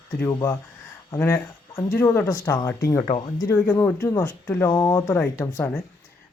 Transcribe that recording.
10 രൂപ, അങ്ങനെ 5 രൂപ തൊട്ട് സ്റ്റാർട്ടിങ് കേട്ടോ. 5 രൂപയ്ക്കൊന്നും ഒരു നഷ്ടമില്ലാത്തൊരു ഐറ്റംസാണ്.